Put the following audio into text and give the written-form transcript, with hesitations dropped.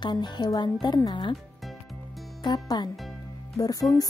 Hewan ternak, papan berfungsi.